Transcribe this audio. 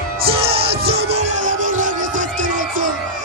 Si eso mola la borrego, langsung.